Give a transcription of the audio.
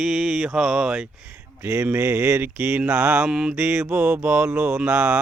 হয়, প্রেমের কি নাম দিব বলো না।